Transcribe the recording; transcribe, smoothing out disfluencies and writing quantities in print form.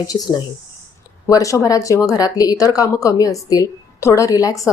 नाही. वर्षभरात जेव्हा घरातली इतर कामं कमी असतील, थोडं रिलॅक्स.